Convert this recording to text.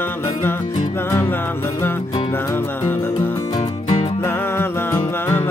La la la la la la la la la la la la.